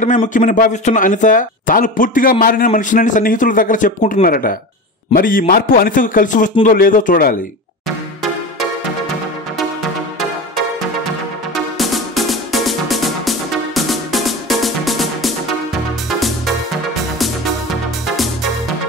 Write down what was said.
ముఖ్యమని భావిస్తున్న అనిత తాను పూర్తిగా మారిన మనిషినని సన్నిహితుల దగ్గర చెప్పుకుంటున్నారట. మరి ఈ మార్పు అనితకు కలిసి వస్తుందో లేదో చూడాలి.